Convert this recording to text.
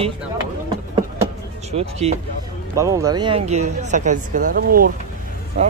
Чётки. Balonlari yangi, sakaziskalari bor.